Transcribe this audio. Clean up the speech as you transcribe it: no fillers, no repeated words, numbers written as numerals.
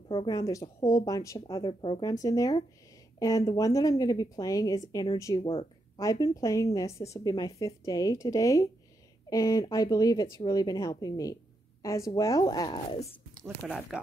Program. There's a whole bunch of other programs in there. And the one that I'm going to be playing is Energywork. I've been playing this. This will be my fifth day today. And I believe it's really been helping me. As well as, look what I've got.